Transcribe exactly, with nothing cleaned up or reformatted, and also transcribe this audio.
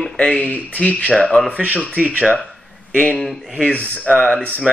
A teacher, an official teacher in his uh, Al.